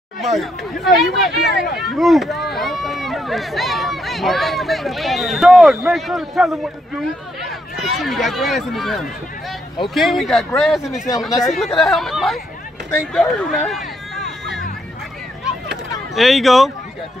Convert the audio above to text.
Mike. Hey, you might be all right. Lou. Jordan, make sure to tell him what to do. See, we got grass in his helmet. Okay, we got grass in his helmet. Now, see, look at that helmet, Mike. It ain't dirty now. There you go. He got too